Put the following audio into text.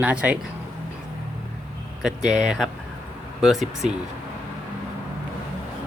นะใช้ กระแจครับ เบอร์ 14